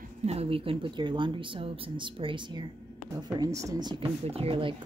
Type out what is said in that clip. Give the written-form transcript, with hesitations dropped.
Now you can put your laundry soaps and sprays here. So for instance, you can put your like